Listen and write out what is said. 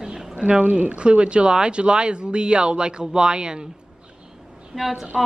No clue what July? July is Leo, like a lion. No, it's